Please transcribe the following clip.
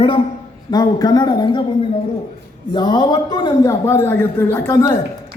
Madam, ನಾವು ಕನ್ನಡ ರಂಗಭೂಮಿನವರು ಯಾವತ್ತೂ ನಿಮಗೆ ಅಭಾರಿಯಾಗಿರ್ತೇವೆ. ಯಾಕಂದರೆ